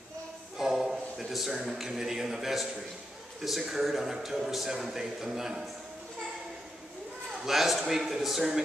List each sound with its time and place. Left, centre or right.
0.6 s a man's voice: centre
7.4 s speech: centre